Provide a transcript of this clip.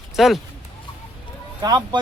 चल. काम.